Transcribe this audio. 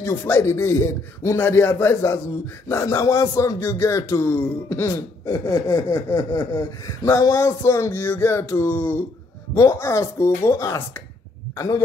You fly the day ahead. Una the advisors o. Na one song you get o. Na one song you get o. Go ask o, go ask. I no.